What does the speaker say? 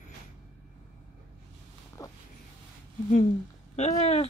Ah.